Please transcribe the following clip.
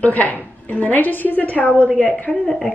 Okay, and then I just use a towel to get kind of the